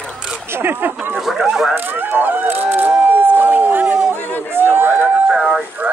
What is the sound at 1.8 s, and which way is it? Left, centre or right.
Speech, right.